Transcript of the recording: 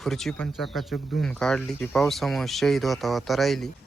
खुर्ची पण चकाचक धुवून काढली, ती पावसामुळे शहीद होता होता राहिली.